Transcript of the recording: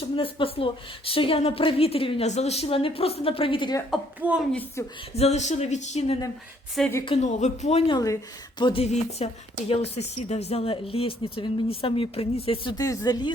Що мене спасло, що я на провітрювання залишила не просто на провітрювання, а повністю залишила відчиненим це вікно. Ви поняли? Подивіться. І я у сусіда взяла лестницю, він мені сам її приніс, я сюди заліз.